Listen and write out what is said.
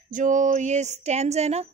जो ये स्टेम्स है ना।